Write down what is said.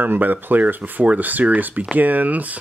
By the players before the series begins.